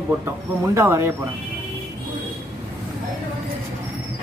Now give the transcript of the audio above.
போட்டோம். இப்போ முண்டா வரைய போகிறேன்.